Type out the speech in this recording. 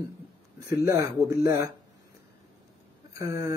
في الله وبالله.